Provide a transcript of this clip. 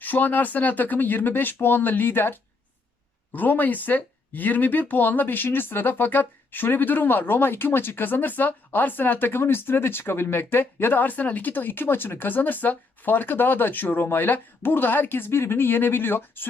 Şu an Arsenal takımı 25 puanla lider. Roma ise 21 puanla 5. sırada, fakat şöyle bir durum var. Roma 2 maçı kazanırsa Arsenal takımın üstüne de çıkabilmekte. Ya da Arsenal 2 maçını kazanırsa farkı daha da açıyor Roma ile. Burada herkes birbirini yenebiliyor.